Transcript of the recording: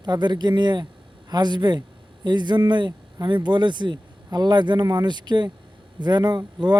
তাদেরকে নিয়ে হাসবে। এই জন্যই আমি বলেছি, আল্লাহ যেন মানুষকে যেন লোহা।